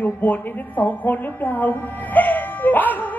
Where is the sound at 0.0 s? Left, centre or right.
Left.